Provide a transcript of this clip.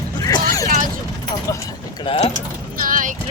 రాజు. ఇక్కడ. ఇక్కడ.